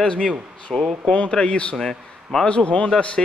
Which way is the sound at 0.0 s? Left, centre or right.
Left.